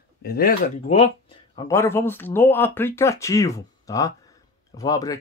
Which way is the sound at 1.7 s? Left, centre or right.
Centre.